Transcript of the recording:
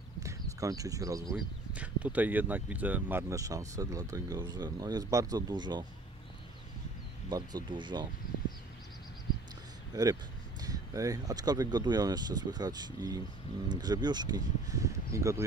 Skończyć rozwój. Tutaj jednak widzę marne szanse, dlatego że no jest bardzo dużo, bardzo dużo ryb. Aczkolwiek godują jeszcze, słychać i grzebiuszki, i godują.